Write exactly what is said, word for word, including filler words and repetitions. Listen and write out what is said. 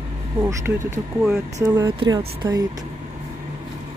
О, что это такое? Целый отряд стоит.